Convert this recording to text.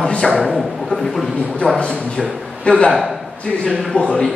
你是小人物，我根本就不理你，我就把你写进去了，对不对？这个其实是不合理。